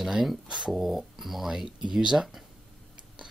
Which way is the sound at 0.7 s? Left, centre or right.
Centre.